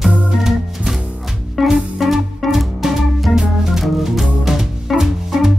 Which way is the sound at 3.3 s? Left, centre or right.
Centre.